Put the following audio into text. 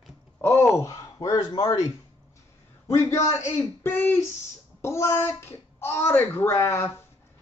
Oh, where's Marty? We've got a base black autograph.